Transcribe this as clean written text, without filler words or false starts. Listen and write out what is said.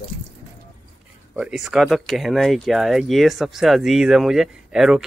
और इसका तो कहना ही क्या है, ये सबसे अजीज़ है मुझे एरो।